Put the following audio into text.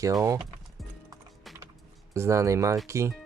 O, znanej marki.